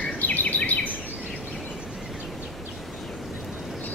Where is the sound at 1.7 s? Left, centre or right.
Centre.